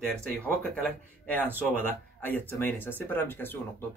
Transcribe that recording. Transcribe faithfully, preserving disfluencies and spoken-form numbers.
Diyaarisa iyo hababka kale ee aan soo wada ayaad samaynaysaa si barnaamijkaasi uu noqdo.